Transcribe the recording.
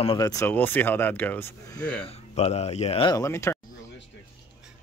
Some of it, so we'll see how that goes. Yeah. But yeah, oh, let me turn. Realistic.